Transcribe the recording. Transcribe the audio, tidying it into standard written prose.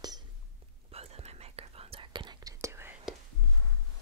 Both of my microphones are connected to it.